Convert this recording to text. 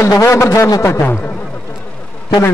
Бир жарлы така. Келиң.